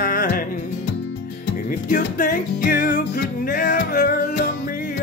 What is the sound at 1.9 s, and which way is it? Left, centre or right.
Music, left.